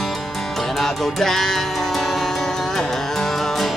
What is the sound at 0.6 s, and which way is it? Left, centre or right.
Music, centre.